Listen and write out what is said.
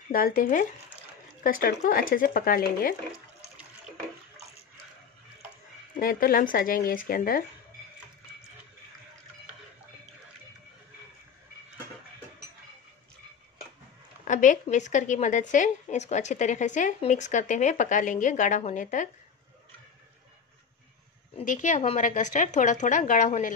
डालते हुए कस्टर्ड को अच्छे से पका लेंगे, नहीं तो लम्स आ जाएंगे इसके अंदर। अब एक विस्कर की मदद से इसको अच्छे तरीके से मिक्स करते हुए पका लेंगे गाढ़ा होने तक। देखिए अब हमारा कस्टर्ड थोड़ा थोड़ा गाढ़ा होने लगा।